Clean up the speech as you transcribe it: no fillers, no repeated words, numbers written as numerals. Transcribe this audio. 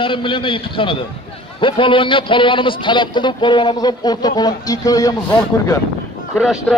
Millionga yiqitgan edi. Bu polvonga polvonimiz talab qildi, bu polvonimiz ham o'rta polvon, ikkovi ham zor ko'rgan. Kurashtira.